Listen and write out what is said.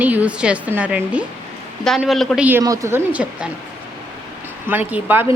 Use చేస్తున్నారండి. దానివల్ల కూడా ఏమవుతుందో నేను చెప్తాను. మనకి బాబిన్.